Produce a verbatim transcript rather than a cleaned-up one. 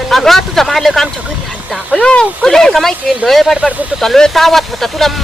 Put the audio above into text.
अगं, तुझा मालक आमच्या घरी आलता. अयो. तुला का माहिती, लय बडबड करतो होता, लय तावात होता तुला.